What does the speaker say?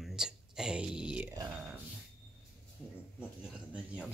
A let me look at the menu. I'm